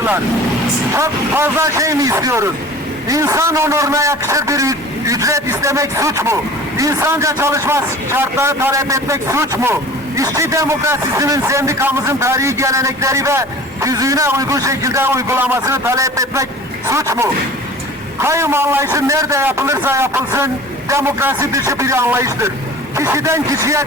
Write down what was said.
Çok fazla şey mi istiyoruz? İnsan onuruna yakışır bir ücret istemek suç mu? İnsanca çalışma şartları talep etmek suç mu? İşçi demokrasisinin sendikamızın tarihi gelenekleri ve tüzüğüne uygun şekilde uygulamasını talep etmek suç mu? Kayyum anlayışı nerede yapılırsa yapılsın demokrasi dışı bir anlayıştır. Kişiden kişiye.